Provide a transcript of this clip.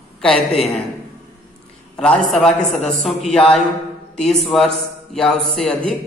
कहते हैं। राज्यसभा के सदस्यों की आयु 30 वर्ष या उससे अधिक।